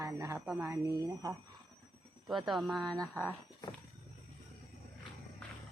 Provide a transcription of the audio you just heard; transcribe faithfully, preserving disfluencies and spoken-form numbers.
นะคะ ประมาณนี้นะคะ ตัวต่อมานะคะ